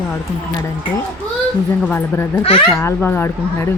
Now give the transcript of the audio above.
ఆడుకుంటున్నాడంటే నిజంగా వాళ్ళ బ్రదర్తో చాలా బాగా ఆడుకుంటున్నాడు.